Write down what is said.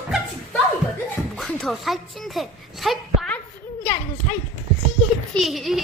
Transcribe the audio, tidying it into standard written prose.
똑같이 떡이거든? 뭐가 더 살찐데 살 빠진 게 아니고 살찌겠지.